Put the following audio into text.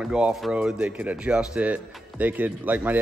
To go off-road, they could adjust it. They could, like my dad.